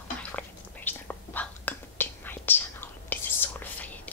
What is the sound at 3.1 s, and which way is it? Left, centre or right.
Whispering, left.